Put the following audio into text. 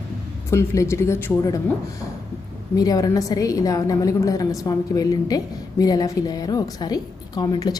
Full ఫ్లెడ్జ్డ్గా చూడడము. మీరు ఎవరన్నా సరే ఇలా నెమలిగుండ్ల రంగస్వామికి వెళ్ళింటే మీరు ఎలా ఫీల్ అయ్యారో ఒకసారి కామెంట్లో.